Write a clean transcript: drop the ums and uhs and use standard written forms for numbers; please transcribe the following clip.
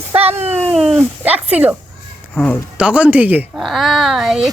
এক ছিল। ও, তখন থেকে? হ্যাঁ।